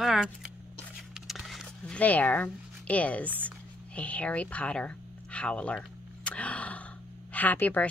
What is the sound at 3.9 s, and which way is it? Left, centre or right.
Speech, left.